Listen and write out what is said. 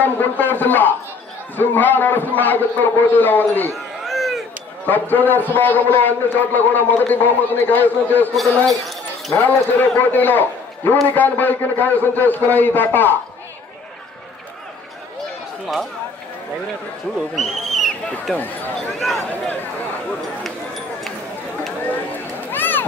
గుంటూరు జిల్లా సింహ నరసింహ గిత్తల పోటీలో ఉంది. సబ్ జూనియర్స్ భాగంలో అన్ని చోట్ల కూడా మొదటి బహుమతిని కైవసం చేసుకుంటున్నాయి. మేళ్ల చెరువు పోటీలో యూనికాన్ బైక్ ని కైవసం చేసుకున్నాయి ఈ జత. చూడు, ఓపెన్ పెట్టాము.